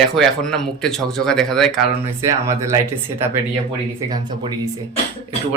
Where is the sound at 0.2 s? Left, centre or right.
Centre.